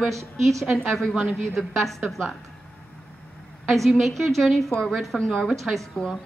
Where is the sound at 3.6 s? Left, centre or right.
Centre.